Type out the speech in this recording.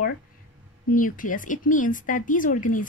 Nucleus. It means that these organisms